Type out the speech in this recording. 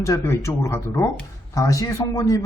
손잡이가 이쪽으로 가도록 다시 송곳니.